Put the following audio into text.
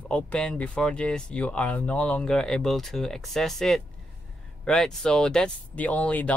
Opened before this, you are no longer able to access it, right? So that's the only